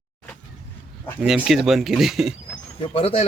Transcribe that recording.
नेमकीच बंद केली. ते परत.